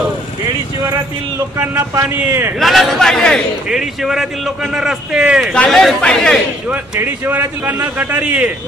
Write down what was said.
खेडी शिवारातील लोकांना पाणी मिळालंच पाहिजे. खेडी शिवारातील लोकांना रस्ते झालेच पाहिजे. खेडी शिवारातील लोकांना गटारी.